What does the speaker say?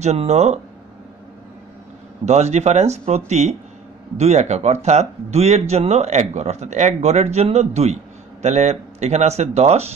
জন্য 10 ডিফারেন্স প্রতি 2 একক, অর্থাৎ 2-এর জন্য এক গড়, অর্থাৎ এক গড়ের জন্য 2। তাহলে এখানে আছে 10।